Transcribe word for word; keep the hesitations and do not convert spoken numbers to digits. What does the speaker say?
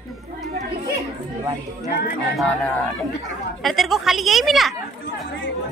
अरे तेरे को खाली यही मिला?